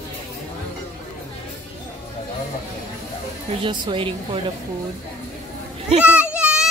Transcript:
We're just waiting for the food.